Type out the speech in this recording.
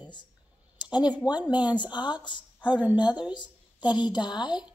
And if one man's ox hurt another's, that he die,